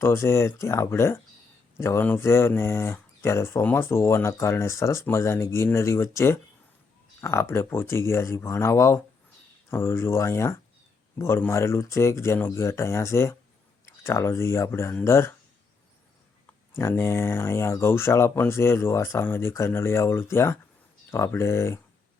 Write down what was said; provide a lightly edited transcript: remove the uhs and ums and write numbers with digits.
છે, ત્યાં આપણે જવાનું છે. અને અત્યારે ચોમાસું હોવાના કારણે સરસ મજાની ગ્રીનરી વચ્ચે આપણે પહોંચી ગયા છીએ ભાણાવાવ. હવે જો અહીંયા બોર્ડ મારેલું જ છે, જેનો ગેટ અહીંયા છે. ચાલો જઈએ આપણે અંદર. અને અહીંયા ગૌશાળા પણ છે, જો આ સામે દેખાય નળિયાવાળું ત્યાં. તો આપણે.